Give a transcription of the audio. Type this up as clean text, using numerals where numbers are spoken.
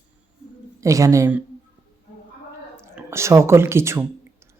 এখানে সকল কিছু।